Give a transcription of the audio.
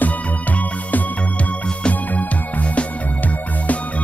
(no speech)